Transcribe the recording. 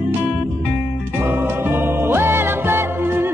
Well, I'm getting.